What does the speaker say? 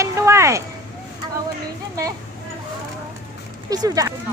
ด้วย เอาวันนี้ได้ไหม พี่สุจะ